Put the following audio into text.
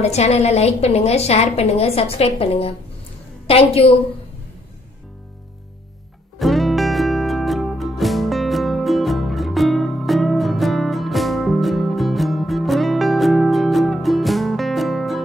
சேனலை லைக் பண்ணுங்கள், ஷேர் பண்ணுங்கள், சப்ஸ்கிரைப் பண்ணுங்கள். Thank you.